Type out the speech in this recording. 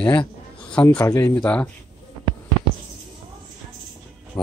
한 가게입니다.